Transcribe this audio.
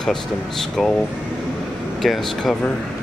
Custom skull gas cover.